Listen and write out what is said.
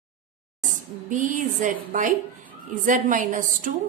Bz by z minus 2.